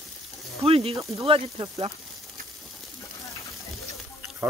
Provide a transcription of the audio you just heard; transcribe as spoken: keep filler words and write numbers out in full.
불 니가, 누가 지폈어?